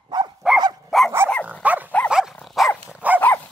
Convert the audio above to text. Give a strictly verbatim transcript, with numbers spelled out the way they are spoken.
(no speech)